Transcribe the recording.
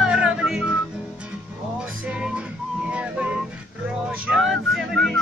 Корабли, осень небы прочь от земли.